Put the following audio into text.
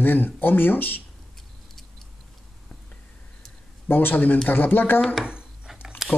En ohmios. Vamos a alimentar la placa.